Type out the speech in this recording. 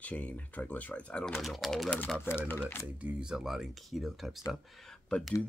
chain triglycerides. I don't really know all of that about that. I know that they do use that a lot in keto type stuff, but do